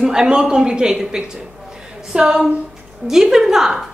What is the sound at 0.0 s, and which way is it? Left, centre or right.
A woman's voice, centre.